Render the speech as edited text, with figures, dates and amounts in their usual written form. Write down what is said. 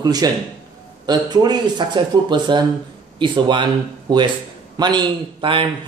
Conclusion. A truly successful person is the one who has money, time,